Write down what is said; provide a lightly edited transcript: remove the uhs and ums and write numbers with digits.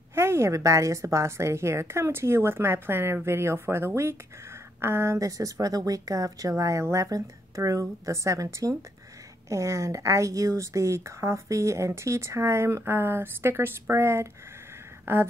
Hey everybody, it's the Boss Lady here, coming to you with my planner video for the week. This is for the week of July 11th through the 17th. And I use the coffee and tea time sticker spread.